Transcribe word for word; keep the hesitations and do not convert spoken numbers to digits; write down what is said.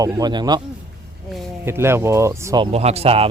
มบ่หยังเนาะ เฮ็ดแล้วบ่ซ่อมบ่รักษา。